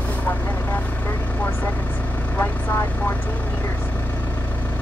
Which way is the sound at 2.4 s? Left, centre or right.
Left.